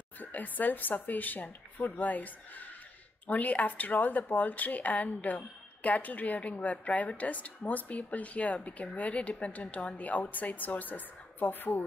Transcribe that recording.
self-sufficient food-wise. Only after all the poultry and cattle rearing were privatized, most people here became very dependent on the outside sources for food.